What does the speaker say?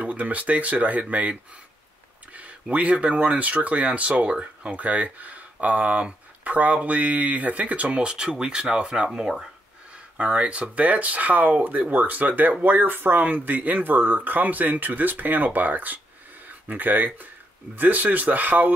The mistakes that I had made. We have been running strictly on solar, okay? Probably, I think it's almost 2 weeks now, if not more. All right, so that's how it works. So that wire from the inverter comes into this panel box, okay? This is the house.